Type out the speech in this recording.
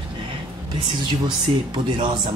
Preciso de você, poderosa.